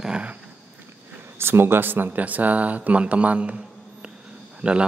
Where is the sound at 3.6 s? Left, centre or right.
Centre.